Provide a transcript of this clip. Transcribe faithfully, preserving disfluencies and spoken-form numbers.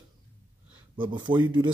But before you do this,